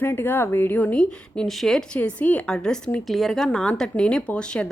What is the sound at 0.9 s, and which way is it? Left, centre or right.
Speech, centre.